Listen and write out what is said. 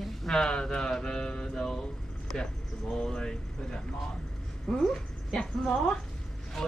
អើទៅដូផ្ទះសបោហើយ ទៅមក ផ្ទះថ្ម។